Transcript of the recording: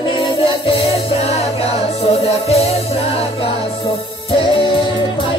De aquel fracaso, de aquel fracaso.